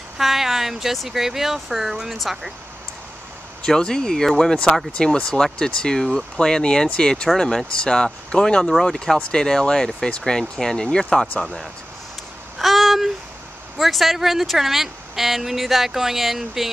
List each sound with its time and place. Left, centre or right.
0.2 s speech: centre
3.6 s speech: centre
11.4 s speech: centre
12.5 s a sound: centre
13.7 s speech: centre